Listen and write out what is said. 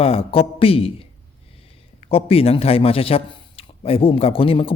ว่า ก๊อปปี้หนังไทยมาชัดๆไอ้ผู้กำกับคนนี้มันก็